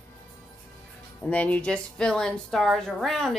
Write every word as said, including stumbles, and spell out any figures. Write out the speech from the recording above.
And then you just fill in stars around